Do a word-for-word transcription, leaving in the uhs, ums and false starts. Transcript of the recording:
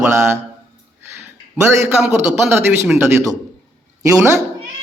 बाळा. बरं, एक काम करतो, पंधरा ते वीस मिनिटात येतो. येऊ ना?